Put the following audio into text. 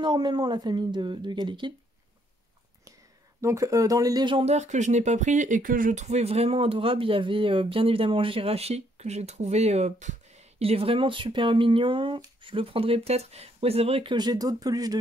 Énormément la famille de Galekid. Donc dans les légendaires que je n'ai pas pris et que je trouvais vraiment adorable, il y avait bien évidemment Jirachi, que j'ai trouvé... Il est vraiment super mignon, je le prendrai peut-être. Ouais, c'est vrai que j'ai d'autres peluches de